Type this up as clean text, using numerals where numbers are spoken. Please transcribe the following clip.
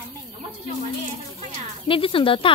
Nej twb xeem ntawv tag.